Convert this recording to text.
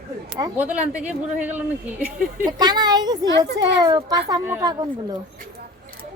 বোতল আনতে গিয়ে বুড়ো হয়ে গেল নাকি? কানা হয়ে গেছি হচ্ছে পাছা মোটা কোনগুলো।